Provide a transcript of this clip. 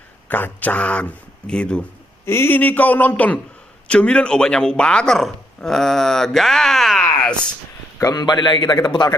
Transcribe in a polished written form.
Kacang gitu. Ini kau nonton cemilan obat nyamuk bakar. Gas. Kembali lagi kita putarkan.